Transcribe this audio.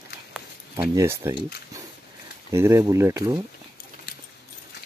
పనిచేస్తాయి. ఎగిరే బుల్లెట్లు.